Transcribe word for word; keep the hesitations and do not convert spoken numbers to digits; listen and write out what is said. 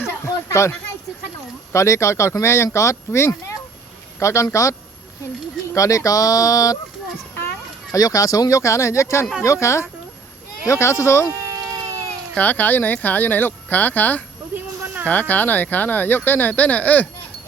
จะโอนตังมาให้ซื้อขนม กอดดิกอดกอดคุณแม่ยังกอดวิ่ง กอดก่อนกอด เห็นพี่พิง กอดดิกอด กลัวช้าง เอายกขาสูงยกขาหน่อยยกชั้นยกขา ยกขาสูงขาขาอยู่ไหนขาอยู่ไหนลูกขาขา ลูกพิงมันบน ขาขาหน่อยขาหน่อยยกเต้นหน่อยเต้นหน่อยเออ